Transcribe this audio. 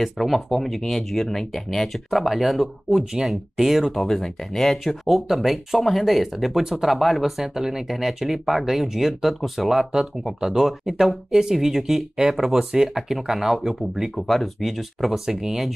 Extra, uma forma de ganhar dinheiro na internet, trabalhando o dia inteiro, talvez na internet, ou também só uma renda extra. Depois do seu trabalho, você entra ali na internet ali, pá, ganha o dinheiro, tanto com o celular, tanto com o computador. Então, esse vídeo aqui é para você. Aqui no canal eu publico vários vídeos para você ganhar